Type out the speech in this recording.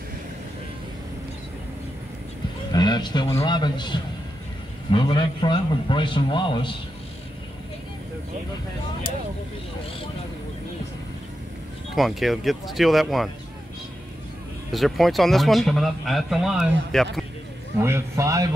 And that's Dylan Robbins moving up front with Bryson Wallace. Come on, Caleb, steal that one. Is there points on this one? Coming up at the line. Yep. With 5.